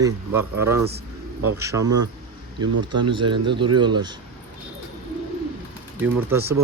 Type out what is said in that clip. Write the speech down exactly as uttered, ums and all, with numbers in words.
Bak Arans, bak Şam'ı yumurtanın üzerinde duruyorlar. Yumurtası.